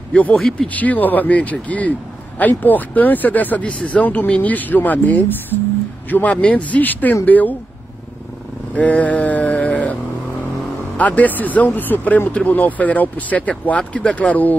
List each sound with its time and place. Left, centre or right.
0.3 s speech: centre
0.7 s a man's voice: left
8.7 s a sound: left
11.0 s a man's voice: left